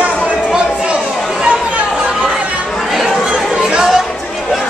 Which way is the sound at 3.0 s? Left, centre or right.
Centre.